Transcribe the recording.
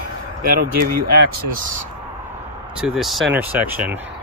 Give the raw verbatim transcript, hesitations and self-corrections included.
That'll give you access to this center section.